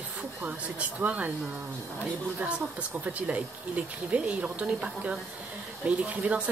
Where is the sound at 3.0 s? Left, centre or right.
Right.